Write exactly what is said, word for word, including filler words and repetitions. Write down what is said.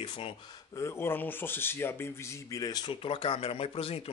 Telefono. Eh, ora non so se sia ben visibile sotto la camera, ma è presente.